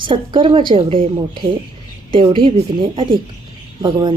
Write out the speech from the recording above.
सत्कर्म जेवढे मोठे तेवढी विघ्ने अधिक. भगवंत.